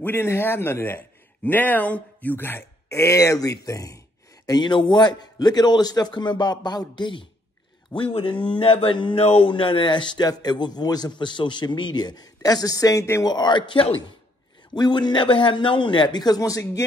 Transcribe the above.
We didn't have none of that. Now you got everything. And you know what? Look at all the stuff coming about Diddy. We would have never known none of that stuff if it wasn't for social media. That's the same thing with R. Kelly. We would never have known that because once again,